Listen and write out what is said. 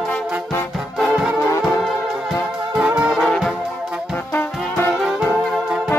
(no speech)